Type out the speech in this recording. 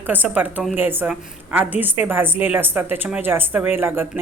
कसं परतवून घ्यायचं. आधीच ते भाजलेलं असतं, त्याच्यामुळे जास्त वेळ लागत नाही.